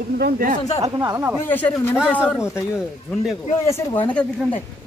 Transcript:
यो यसरी हुँदैन क्या सर? यो झुन्डेको। यो यसरी भएन क्या विक्रम दाइ।